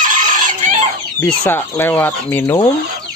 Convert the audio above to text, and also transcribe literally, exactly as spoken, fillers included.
Bisa lewat minum.